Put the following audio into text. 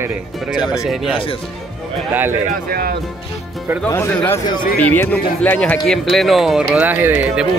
Espero que la pases genial. Gracias. Dale. Gracias. Perdón. Gracias, gracias. Sí. Viviendo un cumpleaños aquí en pleno rodaje de Boom.